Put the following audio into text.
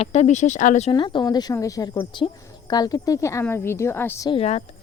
একটা বিশেষ আলোচনা তোমাদের সঙ্গে শেয়ার করছি। কালকের থেকে আমার ভিডিও আসছে রাত।